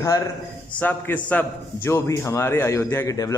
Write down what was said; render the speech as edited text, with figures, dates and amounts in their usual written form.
घर, सब के सब जो भी हमारे अयोध्या के डेवलप।